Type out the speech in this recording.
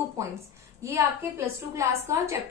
Points. ये आपके +2 class का चैप्टर।